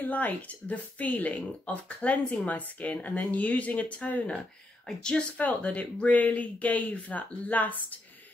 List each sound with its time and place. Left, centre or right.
0.0 s speech: left
4.8 s speech: centre
5.4 s speech: left